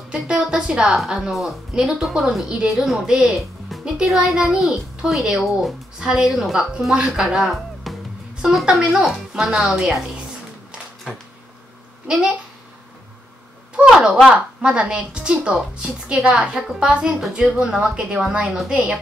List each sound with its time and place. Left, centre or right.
0.1 s a woman's voice: centre
12.1 s a woman's voice: centre
13.7 s a woman's voice: centre